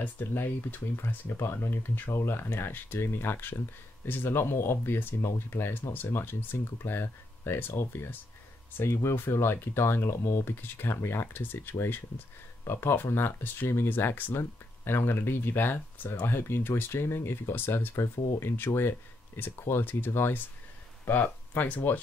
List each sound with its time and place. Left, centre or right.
0.0 s speech: left